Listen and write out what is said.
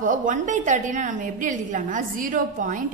இப்போ 1/13 நம்ம எப்படி எழுதிக்கலாம்னா 0.